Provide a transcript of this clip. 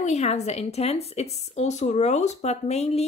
We have the Intense. It's also rose, but mainly